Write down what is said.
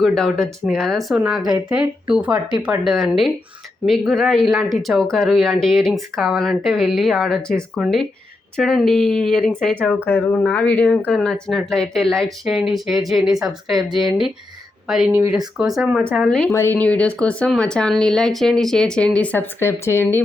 Doubt వచ్చింది కదా, so నాకైతే 240 పడ్డదండి. మీకు కూడా ఇలాంటి చౌకరు, ఇలాంటి ఇయర్ రింగ్స్ కావాలంటే వెళ్ళి ఆర్డర్ చేసుకోండి. చూడండి, ఇయర్ రింగ్స్ అయితే చౌకరు. నా వీడియో ఇంకా నచ్చినట్లయితే లైక్ చేయండి, షేర్ చేయండి, సబ్స్క్రైబ్ చేయండి. మరిన్ని వీడియోస్ కోసం మా ఛానల్ని లైక్ చేయండి, షేర్ చేయండి, సబ్స్క్రైబ్ చేయండి.